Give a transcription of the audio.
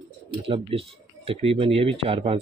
मतलब इस तकरीबन ये भी 4-5।